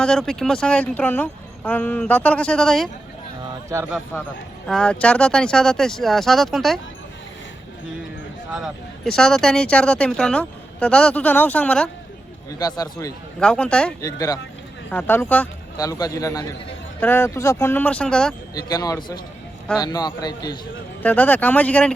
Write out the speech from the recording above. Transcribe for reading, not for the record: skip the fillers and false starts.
हजार रुपये किंमत सांगायला मित्रांनो. आणि दाताला कसं आहे दादा हे? चार दात, सहा दात. चार दात आणि सहा दात आहे. सहा दात कोणता आहे? ही सहा दात. हे सहा दात आहे आणि चार दात आहे मित्रांनो. तर दादा, तुझं नाव सांग मला. विकास आरसुळी. गाव कोणतं आहे? एकदरा. हां, तालुका? तालुका, जिल्हा नांदेड. तर तुझा फोन नंबर सांग दादा. 9168 921181. तर दादा, कामाची गॅरंटी.